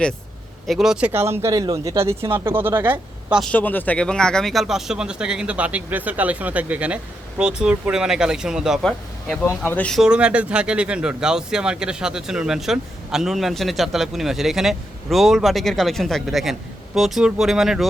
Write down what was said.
Dress. এগুলো হচ্ছে কালামকারীর loan, যেটা দিচ্ছি মাত্র কত টাকায়? 550 টাকা। এবং আগামীকাল 550 টাকা কিন্তু বাটিক ড্রেসের কালেকশনও থাকবে। এখানে প্রচুর পরিমাণে কালেকশনের মধ্যে অফার। এবং আমাদের showroom address Dhaka Elephant Road, Gausia মার্কেটের সাথে হচ্ছে নূর ম্যানশন, আর নূর ম্যানশনের চারতলায় পূর্ণিমাসের। এখানে রোল বাটিকের কালেকশন থাকবে। দেখেন প্রচুর পরিমাণে রোল।